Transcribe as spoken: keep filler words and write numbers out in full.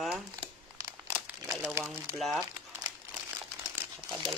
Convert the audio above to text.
Dalawang black. Tsaka